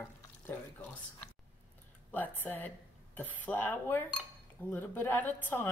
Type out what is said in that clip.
There it goes. Let's add the flour a little bit at a time.